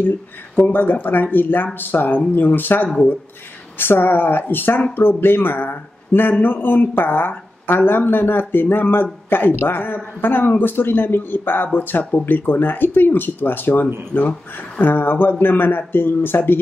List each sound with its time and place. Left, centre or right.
0.6 s speech: left